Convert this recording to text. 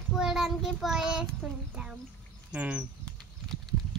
పోవడానికి పోయేసుకుంటాం.